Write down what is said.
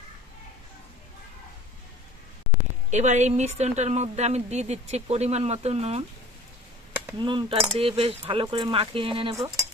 এবার এই মিশ্রণটার মধ্যে আমি দিয়ে দিচ্ছি পরিমাণ মতো নুন। নুনটা দিয়ে বেশ ভালো করে মাখিয়ে এনে নেব।